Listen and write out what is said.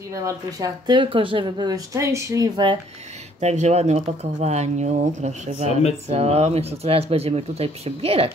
Martusia, tylko żeby były szczęśliwe. Także ładne opakowaniu, proszę bardzo. My to teraz będziemy tutaj przybierać.